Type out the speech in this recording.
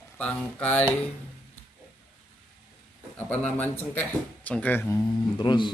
Tangkai apa namanya cengkeh. Cengkeh, terus.